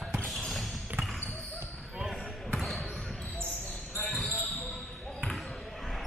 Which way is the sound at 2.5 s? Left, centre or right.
Centre.